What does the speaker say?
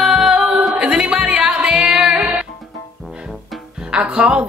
Is anybody out there? I call